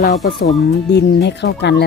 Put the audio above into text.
เราผสมดินให้เข้ากันแล้ว